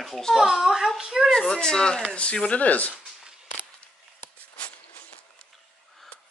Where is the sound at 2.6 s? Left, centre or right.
Left.